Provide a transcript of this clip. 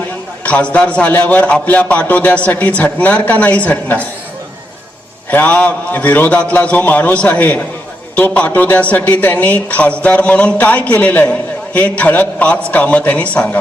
खासदार झाल्यावर आपल्या पाटोद्यासाठी झटणार का नाही झटणार? ह्या विरोधातला जो माणूस आहे तो पाटोद्यासाठी त्यांनी खासदार म्हणून काय केलेलं आहे, हे ठळक 5 कामं त्यांनी सांगा.